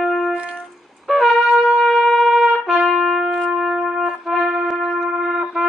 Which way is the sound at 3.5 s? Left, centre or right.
Centre.